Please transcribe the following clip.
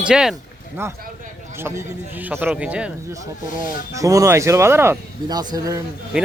কিনছেন? না। 17 কিনছেন? 17। সুমনও আইছিল বাজারত? বিনা 7।